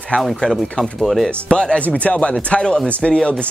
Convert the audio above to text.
How incredibly comfortable it is. But as you can tell by the title of this video, this